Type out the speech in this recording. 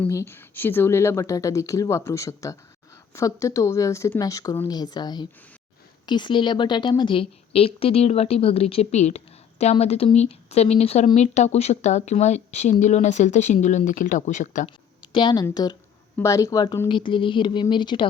तुम्ही शिजवलेला बटाटा देखील वापरू शकता, फक्त तो व्यवस्थित मॅश करून घ्यायचा आहे. किसलेल्या बटाट्यामध्ये 1 ते 1.5 वाटी भगरीचे पीठ, त्यामध्ये तुम्ही चवीनुसार मीठ टाकू शकता किंवा शिंदीलोण असेल तर शिंदीलोण देखील टाकू शकता. त्यानंतर बारीक वाटून घेतलेली हिरवी मिरची.